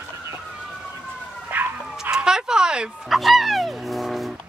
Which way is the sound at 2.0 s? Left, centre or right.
Centre.